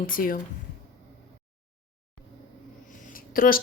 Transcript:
Трошки.